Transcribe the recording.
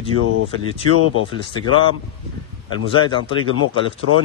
فيديو في اليوتيوب أو في الانستغرام، المزايدة عن طريق الموقع الإلكتروني.